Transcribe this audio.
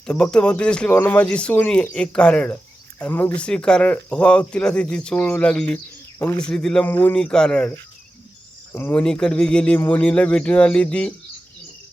तर बघतो बघतो दिसली भावना माझी सोनी एक कारड आणि मग दुसरी कारड हो तिला ती चोळू लागली. मग दिसली तिला मोनी कारड. मोनीकडे बी गेली, मोनीला भेटून आली ती.